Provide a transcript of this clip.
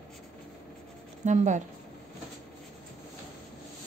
Number.